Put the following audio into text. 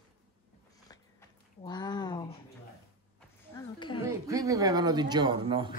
Wow. Ah, ok. Qui vivevano di giorno.